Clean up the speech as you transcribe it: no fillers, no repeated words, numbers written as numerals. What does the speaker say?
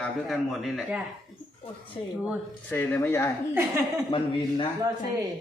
ราบด้วยกันหมดนี่แหละ จ้ะ โอ้ย เซเลยไหมยาย มันวินนะ รอเซ่